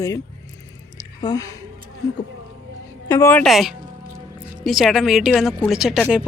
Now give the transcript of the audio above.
വരും. അപ്പോൾ നമുക്ക് ഞാൻ പോകട്ടെ. ഇനി ചേട്ടൻ വീട്ടിൽ വന്ന് കുളിച്ചിട്ടൊക്കെ.